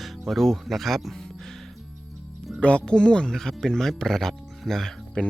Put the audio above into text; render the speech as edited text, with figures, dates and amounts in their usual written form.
มาดูนะครับ ดอกผู้ม่วงนะครับ เป็นไม้ประดับนะเป็น